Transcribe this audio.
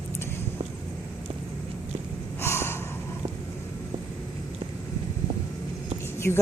You